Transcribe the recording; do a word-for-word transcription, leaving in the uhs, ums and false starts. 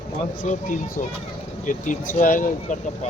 पाँच सौ, तीन सौ, ये तीन सौ आएगा ऊपर का।